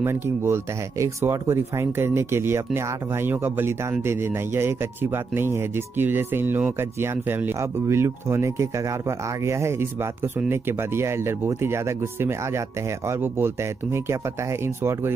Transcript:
Demon king बोलता है, एक स्वॉर्ड को रिफाइन करने के लिए अपने 8 भाइयों का बलिदान दे देना यह एक अच्छी बात नहीं है, जिसकी वजह से इन लोगों का जियान फैमिली अब विलुप्त होने के कगार पर आ गया है। इस बात को सुनने के बाद यह एल्डर बहुत ही ज्यादा गुस्से में आ जाता है और वो बोलता है, तुम्हें क्या पता है इन स्वॉर्ड को।